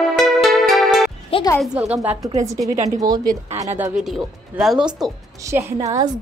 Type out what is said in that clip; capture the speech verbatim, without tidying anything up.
Hey guys, welcome back to Crazy T V twenty four with another video. Well दोस्तों, शहनाज।